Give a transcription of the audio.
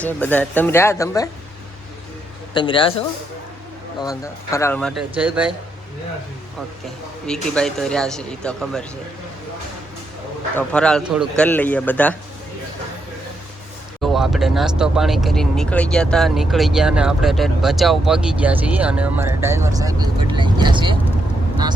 બધા તમે રહ્યા, તમે રહ્યા છો? તો વાંધો. ફરાળ માટે જયભાઈ, ઓકે. વિકીભાઈ તો રહ્યા છે, એ તો ખબર છે. તો ફરાળ થોડુંક કરી લઈએ બધા. તો આપણે નાસ્તો પાણી કરીને નીકળી ગયા હતા, નીકળી ગયા અને આપણે ઠેઠ ભચાઉ પગી ગયા છીએ અને અમારા ડ્રાઈવર સાહેબ બદલાઈ ગયા છે.